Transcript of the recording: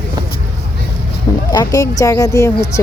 মানে এক এক জায়গা দিয়ে হচ্ছে।